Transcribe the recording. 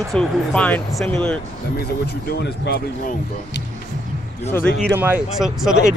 YouTube who find similar. That means that what you're doing is probably wrong, bro. You know so the Edomite, so the